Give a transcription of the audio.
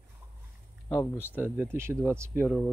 Августа 2021.